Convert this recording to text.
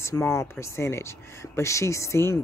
Small percentage, but she's seen.